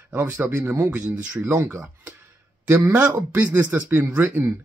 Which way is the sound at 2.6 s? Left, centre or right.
Right.